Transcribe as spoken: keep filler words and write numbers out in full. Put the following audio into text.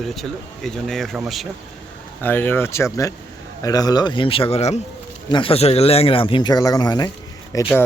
ছিল, এই জন্য এই সমস্যা। আর এটা হচ্ছে আপনার, এটা হলো হিমসাগর আম, না সরি, এটা ল্যাংড়া আম, হিমসাগর লাগানো হয় নাই এটা।